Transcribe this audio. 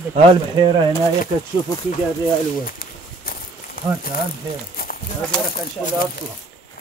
ها البحيرة هنايا كتشوفوا كي داير ليها الواد. ها انت ها البحيرة هذه راه كنشوفها.